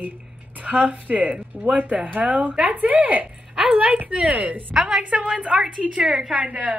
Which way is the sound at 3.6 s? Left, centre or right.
Right.